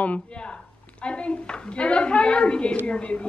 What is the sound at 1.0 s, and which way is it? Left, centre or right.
A woman's voice, left.